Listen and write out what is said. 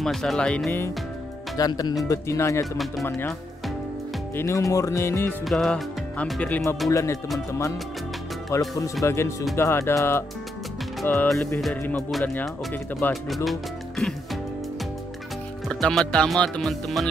Masalah ini jantan betinanya teman-teman ya. Ini umurnya ini sudah hampir 5 bulan ya teman-teman. Walaupun sebagian sudah ada lebih dari 5 bulan ya. Oke, kita bahas dulu. Pertama-tama teman-teman.